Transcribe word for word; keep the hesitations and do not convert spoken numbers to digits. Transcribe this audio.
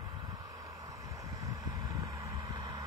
(no speech)